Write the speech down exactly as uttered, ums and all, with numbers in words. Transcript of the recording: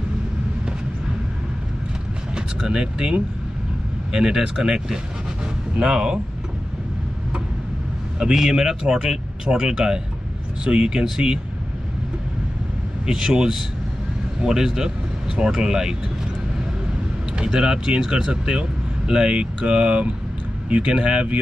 It's connecting and it has connected now. अभी ये मेरा throttle throttle का है, so you can see it shows what is the throttle like. इधर आप चेंज कर सकते हो, like you can have.